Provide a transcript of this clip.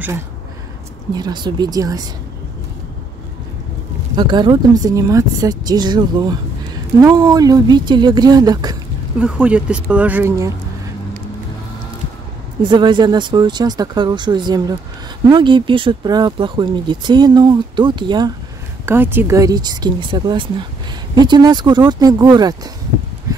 Уже не раз убедилась. Огородом заниматься тяжело. Но любители грядок выходят из положения, завозя на свой участок хорошую землю. Многие пишут про плохую медицину. Тут я категорически не согласна. Ведь у нас курортный город.